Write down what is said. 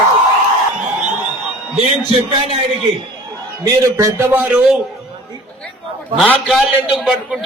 నేను చెప్పాను ఆయనకి, మీరు పెద్దవారు, నా కాళ్ళు ఎందుకు పట్టుకుంటారు?